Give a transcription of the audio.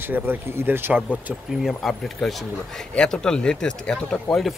আপনাদেরকে ঈদের সর্বোচ্চ প্রিমিয়াম আপডেট কালেকশনগুলো, এতটা লেটেস্ট, এতটা কোয়ালিটি।